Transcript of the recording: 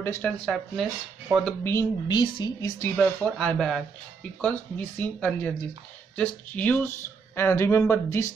Rotational stiffness for the beam BC is 3 by 4 I by R, because we seen earlier this. Just use and remember this.